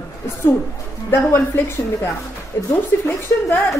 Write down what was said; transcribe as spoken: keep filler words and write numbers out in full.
ال sole ده هو ال flexion بتاعه. ال dorsiflexion ده.